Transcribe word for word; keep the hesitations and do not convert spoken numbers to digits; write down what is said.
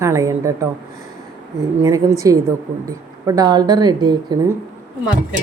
കളയണ്ട കേട്ടോ. ഇങ്ങനെയൊക്കെ ഒന്ന് ചെയ്ത് നോക്കൂണ്ടി. അപ്പോൾ ഡാൽഡ റെഡി ആയിക്കണ്. മക്കൾ.